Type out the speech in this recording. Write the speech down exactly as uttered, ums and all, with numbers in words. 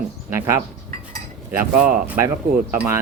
นะครับ แล้วก็ใบมะกรูดประมาณ